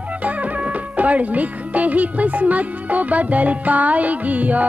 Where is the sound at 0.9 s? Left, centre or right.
Right.